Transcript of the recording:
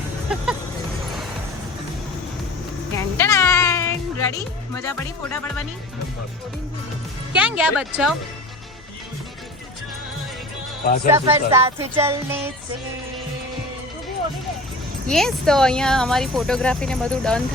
Ready? મજા પડી ફોટા પડવાની? ક્યાં ગયા બચ્ચાઓ? સફર સાથ ચલને સે. યસ, તો અહીંયા અમારી ફોટોગ્રાફી ને બધું ડન.